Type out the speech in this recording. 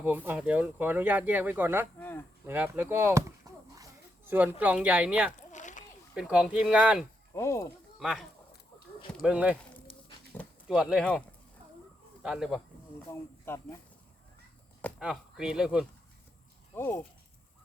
ผมเดี๋ยวขออนุญาตแยกไว้ก่อนนะ นะครับ แล้วก็ส่วนกล่องใหญ่เนี่ย เป็นของทีมงาน โอ้ มา เบิ่งเลย จวดเลยเฮาตัดเลยป่ะ ต้องตัดนะ อ้าวกรีดเลยคุณ โอ้